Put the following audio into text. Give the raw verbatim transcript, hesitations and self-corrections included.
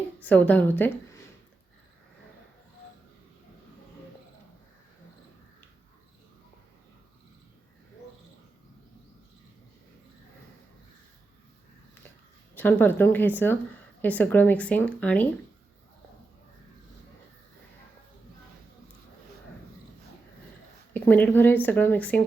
चवदार होते. छान परतून घ्यायचं हे सगळं मिक्सिंग आणि एक मिनिटभर हे सगळं मिक्सिंग.